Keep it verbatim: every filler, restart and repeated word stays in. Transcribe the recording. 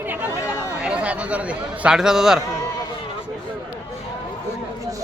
साडेसात हजार.